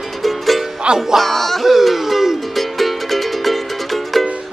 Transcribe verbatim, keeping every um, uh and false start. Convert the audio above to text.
Wahoo!